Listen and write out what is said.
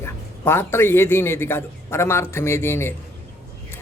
పాత్ర ఏది అనేది కాదు, పరమార్థం ఏది అనేది.